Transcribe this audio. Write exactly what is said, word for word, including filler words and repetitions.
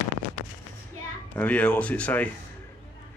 Yeah. Have you? What's it say?